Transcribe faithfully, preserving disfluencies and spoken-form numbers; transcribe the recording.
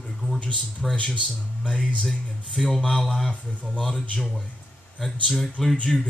Gorgeous and precious and amazing and fill my life with a lot of joy. That includes you.